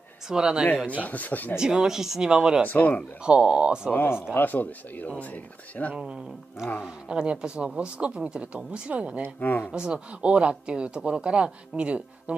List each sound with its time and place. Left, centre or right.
0.3 s speech: centre
1.0 s speech: left
1.6 s speech: centre
2.7 s speech: left
3.3 s speech: centre
4.1 s speech: left
7.1 s speech: centre
9.4 s speech: left
9.7 s speech: centre